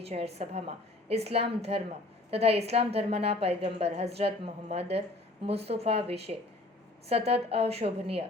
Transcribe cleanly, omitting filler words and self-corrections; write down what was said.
જાહેર સભામાં ઇસ્લામ ધર્મ તથા ઇસ્લામ ધર્મના પયગંબર હઝરત મોહમ્મદ મુસ્તફા વિશે સતત અશોભનીય.